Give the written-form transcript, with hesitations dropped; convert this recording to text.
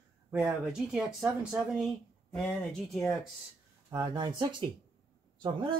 We have a GTX 770 and a GTX 960. So I'm going to